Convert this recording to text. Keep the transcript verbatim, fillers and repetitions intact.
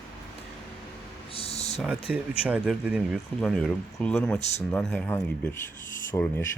Saati üç aydır dediğim gibi kullanıyorum. Kullanım açısından herhangi bir sorun yaşamadım.